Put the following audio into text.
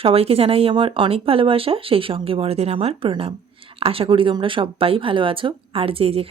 সবাইকে জানাই আমার অনেক ভালোবাসা, সেই সঙ্গে বড়দের আমার প্রণাম। আশা করি তোমরা সবাই ভালো আছো। আর যে যেখানে।